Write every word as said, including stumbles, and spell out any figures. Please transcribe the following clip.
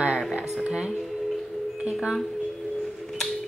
Our best, okay? Okay, con?